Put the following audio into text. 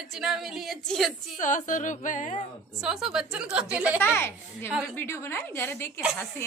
दक्षिणा मिली अच्छी अच्छी। 100-100 रुपए है। 100-100 बच्चन को मिले। पता है जब वीडियो बनाई घर देख के हंसी।